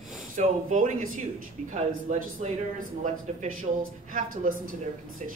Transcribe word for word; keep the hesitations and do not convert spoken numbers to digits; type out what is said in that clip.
So voting is huge because legislators and elected officials have to listen to their constituents.